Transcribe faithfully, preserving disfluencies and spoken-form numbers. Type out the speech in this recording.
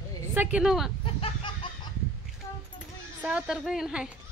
सखी नवा सावतर बहीण आहे.